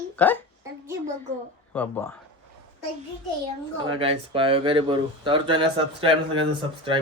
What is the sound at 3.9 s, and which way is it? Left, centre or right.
Speech, centre.